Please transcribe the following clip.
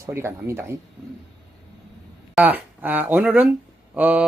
소리가 납니다. 오늘은